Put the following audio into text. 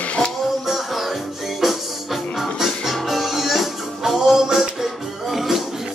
All my hijinks, to all my papers.